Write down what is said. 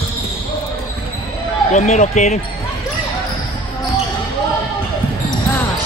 Go middle, Caden.